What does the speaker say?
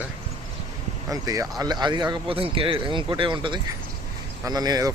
అంతే. అది కాకపోతే ఇంకోటే ఉంటుంది అన్న, నేను ఏదో.